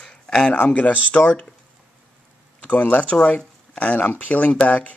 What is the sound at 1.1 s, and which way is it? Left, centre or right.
Speech, left.